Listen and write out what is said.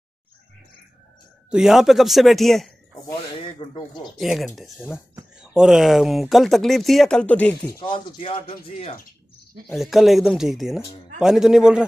तो यहाँ पे कब से बैठी है? एक घंटों को। एक घंटे से ना। और कल तकलीफ थी या कल तो ठीक थी? कल तो तैयार थी। अच्छा, कल एकदम ठीक थी, है ना? पानी तो नहीं बोल रहा?